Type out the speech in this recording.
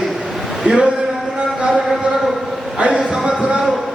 ఈ రోజు నేను అంటున్నాను కార్యకర్తలకు 5 సంవత్సరాలు.